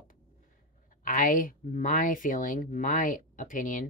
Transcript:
My feeling, my opinion.